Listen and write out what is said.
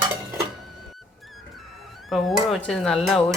இப்போ ஊற வச்சது நல்லா ஊறி.